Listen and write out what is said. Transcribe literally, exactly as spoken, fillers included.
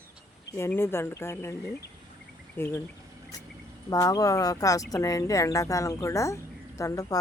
ఇవన్నీ దొండకాయలండి. ఇదిగోండి, బాగా కాస్తున్నాయండి. ఎండాకాలం కూడా దొండ.